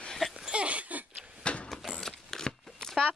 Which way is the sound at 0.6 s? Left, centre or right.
Right.